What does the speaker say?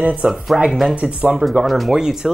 Minutes of fragmented slumber garner more utility.